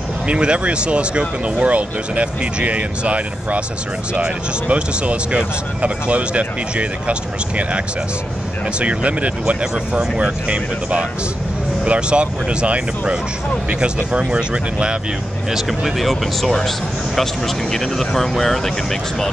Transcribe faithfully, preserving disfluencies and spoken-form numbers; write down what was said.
I mean, with every oscilloscope in the world, there's an F P G A inside and a processor inside. It's just most oscilloscopes have a closed F P G A that customers can't access. And so you're limited to whatever firmware came with the box. With our software designed approach, because the firmware is written in LabVIEW and is completely open source, customers can get into the firmware, they can make small